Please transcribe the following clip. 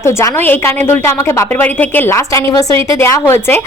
তো জানোই এই কানের দুলটা আমাকে বাপের বাড়ি থেকে লাস্ট অ্যানিভার্সারিতে দেওয়া হয়েছে।